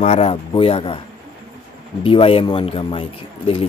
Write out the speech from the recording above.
हमारा बोया का BYM1 का माइक देख लीजिए।